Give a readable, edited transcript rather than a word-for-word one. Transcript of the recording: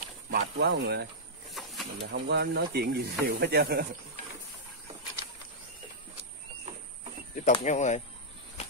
Mệt quá mọi người ơi. Mình không có nói chuyện gì nhiều hết trơn. Tiếp tục nha mọi người.